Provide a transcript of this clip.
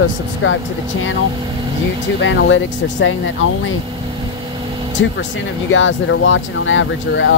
Subscribe to the channel. YouTube analytics are saying that only 2% of you guys that are watching on average are